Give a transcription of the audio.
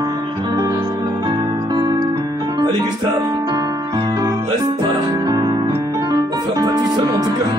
Allez Gustave, reste pas là. Enfin, pas tout seul en tout cas.